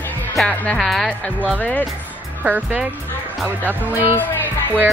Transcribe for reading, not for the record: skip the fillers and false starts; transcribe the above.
Cat in the Hat. I love it. Perfect. I would definitely wear.